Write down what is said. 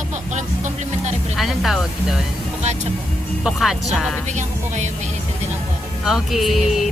Po, complimentary bread. Anong tawag doon? Focaccia po. Focaccia. Ako, bibigyan ko po kayo, may inintindi lang po ako. Okay.